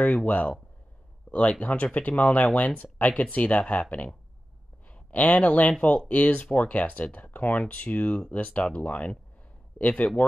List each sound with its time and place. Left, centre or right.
0.0 s speech: left
4.8 s speech: left